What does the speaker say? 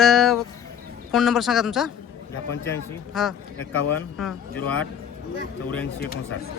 Phone number सांगा तुमचा. या 85 51 08 84 59.